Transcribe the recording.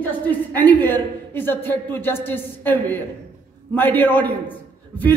Justice anywhere is a threat to justice everywhere. My dear audience, we